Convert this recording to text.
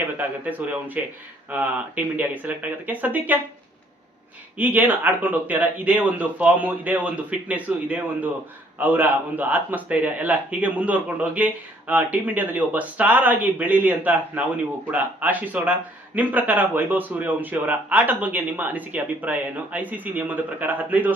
ಬೇಕಾಗುತ್ತೆ ಸೂರ್ಯವಂಶಿ ಟೀಮ್ ಇಂಡಿಯಾಗೆ ಸೆಲೆಕ್ಟ್ ಆಗೋದಕ್ಕೆ. ಸದ್ಯಕ್ಕೆ ಈಗೇನು ಆಡ್ಕೊಂಡು ಹೋಗ್ತಾರ, ಇದೇ ಒಂದು ಫಾರ್ಮು, ಇದೇ ಒಂದು ಫಿಟ್ನೆಸ್ಸು, ಇದೇ ಒಂದು ಅವರ ಒಂದು ಆತ್ಮಸ್ಥೈರ್ಯ ಎಲ್ಲ ಹೀಗೆ ಮುಂದುವರ್ಕೊಂಡು ಹೋಗ್ಲಿ. ಟೀಮ್ ಇಂಡಿಯಾದಲ್ಲಿ ಒಬ್ಬ ಸ್ಟಾರ್ ಆಗಿ ಬೆಳೀಲಿ ಅಂತ ನಾವು ನೀವು ಕೂಡ ಆಶಿಸೋಣ. ನಿಮ್ಮ ಪ್ರಕಾರ ವೈಭವ್ ಸೂರ್ಯವಂಶಿ ಅವರ ಆಟದ ಬಗ್ಗೆ ನಿಮ್ಮ ಅನಿಸಿಕೆ, ಅಭಿಪ್ರಾಯ ಏನು? ICC ನಿಯಮದ ಪ್ರಕಾರ 15.